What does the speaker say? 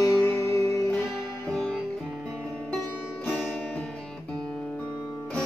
(no speech)